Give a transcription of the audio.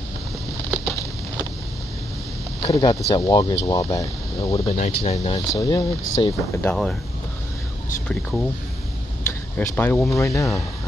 Could have got this at Walgreens a while back. It would have been $19.99. So yeah, I saved like $1, which is pretty cool. There's Spider-Woman right now.